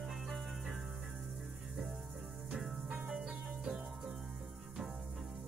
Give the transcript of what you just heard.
(no speech)